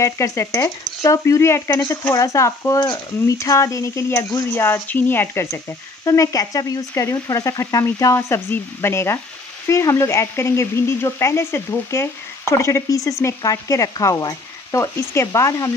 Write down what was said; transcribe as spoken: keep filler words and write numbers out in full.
Add कर सकते हैं। तो प्यूरी ऐड करने से थोड़ा सा आपको मीठा देने के लिए या गुड़ या चीनी ऐड कर सकते हैं। तो मैं केचप यूज़ कर रही हूँ, थोड़ा सा खट्टा मीठा सब्ज़ी बनेगा। फिर हम लोग ऐड करेंगे भिंडी जो पहले से धो के छोटे छोटे पीसेस में काट के रखा हुआ है। तो इसके बाद हम।